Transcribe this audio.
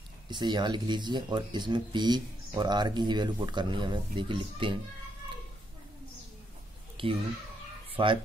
इसे यहाँ लिख लीजिए और इसमें P और R की ही वैल्यू पुट करनी है हमें। देखिए लिखते हैं Q 5।